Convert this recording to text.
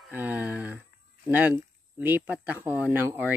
Naglipat ako ng